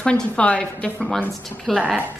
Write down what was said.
25 different ones to collect.